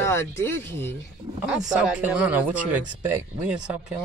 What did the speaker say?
Did he? I'm in South Carolina. What you expect? We in South Carolina.